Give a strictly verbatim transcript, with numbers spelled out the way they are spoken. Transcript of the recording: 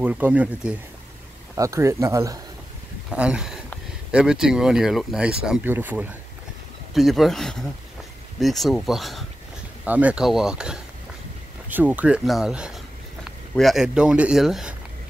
Community at Cratenhall, and everything around here look nice and beautiful. People, big super. I make a walk through Cratenhall. We are head down the hill.